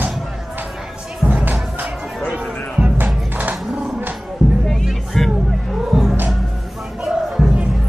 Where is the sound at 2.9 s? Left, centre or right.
Right.